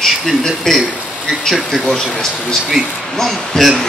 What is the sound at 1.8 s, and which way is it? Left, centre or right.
A man's voice, centre.